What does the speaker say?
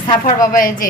Suffer বাবা এই যে।